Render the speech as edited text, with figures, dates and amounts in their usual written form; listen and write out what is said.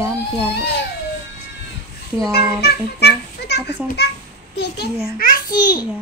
Biar itu apa sih? Iya. Iya.